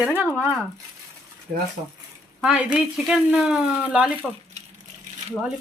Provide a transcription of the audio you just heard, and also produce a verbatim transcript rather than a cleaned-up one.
తినగలవా? తినేస్తాం. ఆ, ఇది chicken lollipop. Lollipop.